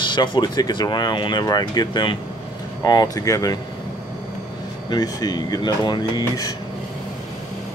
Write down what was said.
Shuffle the tickets around whenever I get them all together. Let me see, get another one of these.